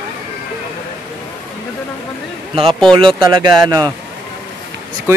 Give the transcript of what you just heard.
Nakapolo talaga ano. Si Kuya.